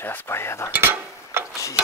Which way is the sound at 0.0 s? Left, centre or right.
Left.